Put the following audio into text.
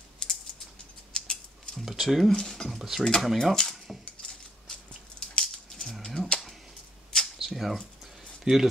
Number two, number three coming up. There we are. See how beautiful.